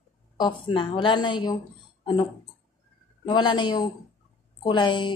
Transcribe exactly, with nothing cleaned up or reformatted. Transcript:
Off na. Wala na yung ano, nawala na yung kulay.